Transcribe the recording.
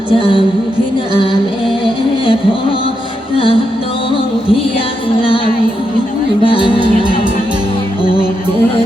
จำคือหน้าแม่ พ่อกับน้องที่ยังลำบาก ออกเดิน